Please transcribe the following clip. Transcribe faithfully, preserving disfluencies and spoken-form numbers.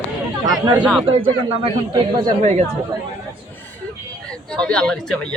আপনার জন্য তো এই জায়গার নাম এখন কেক বাজার হয়ে গেছে। সবই আল্লাহর ইচ্ছা ভাইয়া।